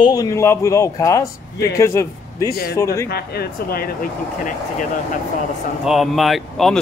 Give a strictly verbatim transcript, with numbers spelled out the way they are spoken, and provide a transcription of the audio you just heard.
Fallen in love with old cars Yeah. because of this sort of yeah, the thing? Pack, and it's a way that we can connect together, have father-son. Oh, mate, I'm the